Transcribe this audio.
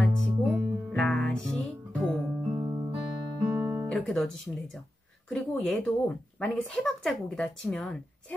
치고 라, 시, 도 이렇게 넣어주시면 되죠. 그리고 얘도 만약에 세 박자 곡이다 치면 세